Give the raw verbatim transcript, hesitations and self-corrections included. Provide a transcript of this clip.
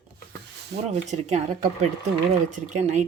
ஊற வச்சுருக்கேன். அரை கப் எடுத்து ஊற வச்சுருக்கேன். நைட்.